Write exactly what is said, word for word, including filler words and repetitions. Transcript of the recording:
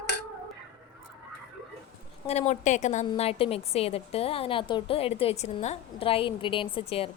അങ്ങനെ മുട്ടയൊക്കെ നന്നായിട്ട് മിക്സ് ചെയ്തിട്ട് അതിനകത്തോട്ട് എടുത്ത് വെച്ചിരുന്ന ഡ്രൈ ഇൻഗ്രീഡിയൻസ് ചേർത്ത്.